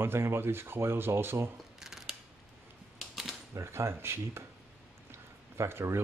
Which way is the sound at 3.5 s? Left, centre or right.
Right.